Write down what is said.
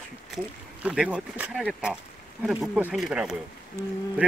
있고 또 내가 어떻게 살아야겠다 하는 목표가 생기더라고요.